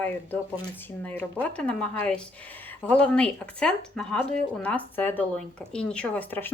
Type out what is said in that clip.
До повноцінної роботи, намагаюсь. Головний акцент, нагадую, у нас це долонька. І нічого страшного.